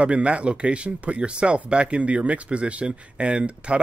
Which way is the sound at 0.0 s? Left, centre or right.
Right.